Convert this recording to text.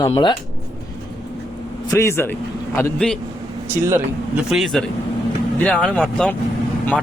നമ്മളെ ഫ്രീസർ. അത് ഇത് ചില്ലർ, ഇത് ഫ്രീസർ. ഇതിലാണ് മൊത്തം.